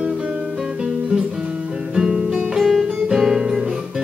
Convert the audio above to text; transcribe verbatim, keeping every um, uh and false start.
(no speech)